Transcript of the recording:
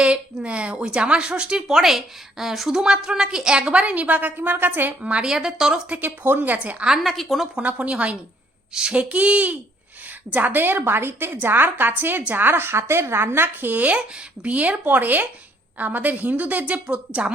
ওই জামাই ষষ্ঠীর পরে শুধুমাত্র নাকি একবারই নিপা কাকিমার কাছে মারিয়াদের তরফ থেকে ফোন গেছে, আর নাকি কোনো ফোনাফোনি হয়নি। সে কি? যাদের বাড়িতে, যার কাছে, যার হাতের রান্না খেয়ে বিয়ের পরে আমাদের হিন্দুদের যে জামা।